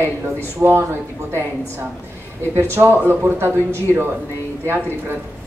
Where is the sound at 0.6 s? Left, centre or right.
Right.